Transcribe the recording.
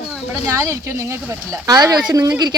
ഇവിടെ ഞാനിരിക്കും, നിങ്ങൾക്ക് പറ്റില്ല. അതാ ചോദിച്ചത്, നിങ്ങൾക്ക്.